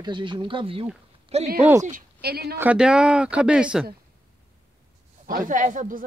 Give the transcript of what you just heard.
Que a gente nunca viu. Peraí, Ô, ele não... cadê a cabeça? Nossa, essa blusa.